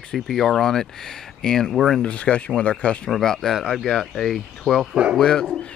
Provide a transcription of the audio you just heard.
CPR on it, and we're in discussion with our customer about that. I've got a 12-foot width.